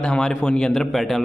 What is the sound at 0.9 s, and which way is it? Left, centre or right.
Speech, centre.